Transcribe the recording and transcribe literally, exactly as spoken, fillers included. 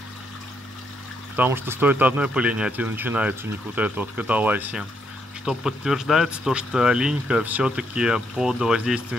Потому что стоит одной полинять, и начинается у них вот эта вот катавасия. Что подтверждается то, что линька все-таки под воздействием.